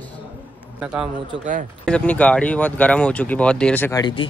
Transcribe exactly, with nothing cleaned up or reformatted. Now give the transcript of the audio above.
अपना काम हो चुका है। अपनी गाड़ी भी बहुत गर्म हो चुकी, बहुत देर से खड़ी थी।